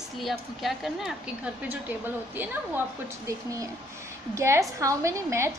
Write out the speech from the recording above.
इसलिए आपको क्या करना है, आपके घर पे जो टेबल होती है ना वो आपको देखनी है। Guess how many math.